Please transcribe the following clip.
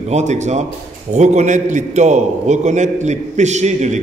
Grand exemple, reconnaître les torts, reconnaître les péchés de